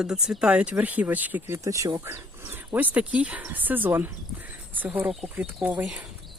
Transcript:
Доцвітають верхівочки квіточок. Ось такий сезон цього року квітковий.